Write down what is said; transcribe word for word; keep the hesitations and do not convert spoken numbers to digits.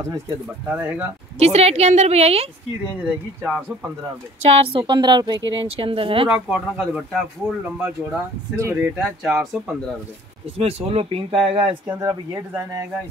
में इसके दुपट्टा रहेगा। किस रेट के अंदर भैया ये? इसकी रेंज रहेगी चार सौ पंद्रह रुपए। चार सौ पंद्रह रुपए की रेंज के अंदर है। पूरा कॉटन का दुपट्टा, फुल लंबा चौड़ा, सिर्फ रेट है चार सौ पंद्रह रुपए। इसमें सोलो पिंक आएगा, इसके अंदर अब ये डिजाइन आएगा।